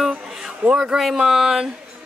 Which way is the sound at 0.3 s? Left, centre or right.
Centre.